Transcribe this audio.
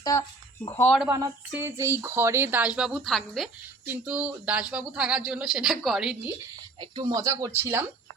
একটা ঘর বানাচ্ছে, যেই ঘরে দাসবাবু থাকবে, কিন্তু দাসবাবু থাকার জন্য সেটা করেনি, একটু মজা করছিলাম।